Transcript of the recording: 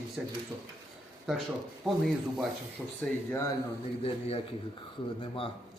50%. Так що понизу бачимо, що все ідеально, ніде ніяких нема.